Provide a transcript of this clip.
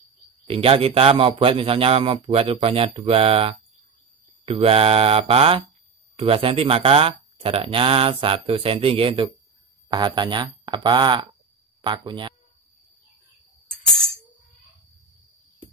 Tinggal kita mau buat, misalnya mau buat lubangnya 2 cm, maka jaraknya 1 cm nggih untuk pahatannya, apa pakunya.